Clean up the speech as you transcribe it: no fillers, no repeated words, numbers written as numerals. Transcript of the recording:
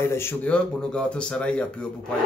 Paylaşılıyor. Bunu Galatasaray yapıyor bu paylaşımı.